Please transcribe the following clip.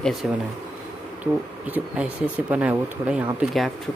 ऐसे बना है। तो ये जो ऐसे ऐसे बना है वो थोड़ा यहाँ पे गैप छूट।